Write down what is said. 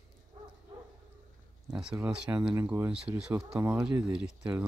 Nəsirvaz kəndinin qoyun sürüsü otlamağa gedir. İtlərdən.